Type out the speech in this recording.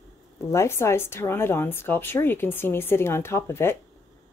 Life-size Pteranodon sculpture. You can see me sitting on top of it.